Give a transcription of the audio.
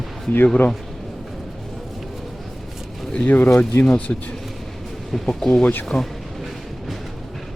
Євро 11 упаковочка.